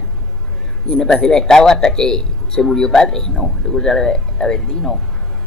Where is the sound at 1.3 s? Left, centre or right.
Centre.